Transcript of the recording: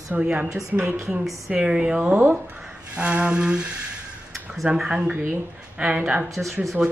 So yeah, I'm just making cereal because I'm hungry, and I've just resorted.